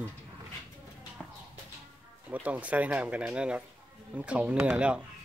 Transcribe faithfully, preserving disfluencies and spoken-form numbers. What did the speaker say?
บ่ต้องใส่น้ำขนาดนั้นหรอก มันเข้าเนื้อแล้ว